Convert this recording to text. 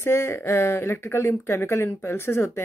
से electrical chemical impulses होते हैं।